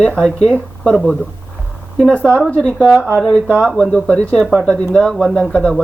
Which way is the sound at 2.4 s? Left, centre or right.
Left.